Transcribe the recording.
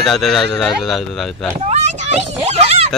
Từ từ từ từ từ từ từ từ.